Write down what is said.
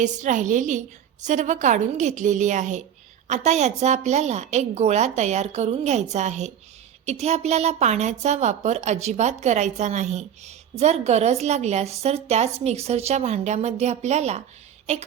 Paste राहिलेली सर्व काढून घेतलेली आहे. आता याचा आपल्याला एक गोळा तयार करून घ्यायचा आहे. इथे आपल्याला पाण्याचा वापर अजिबात करायचा नाही. जर गरज लागल्यास तर त्याच मिक्सरच्या भांड्यामध्ये आपल्याला एक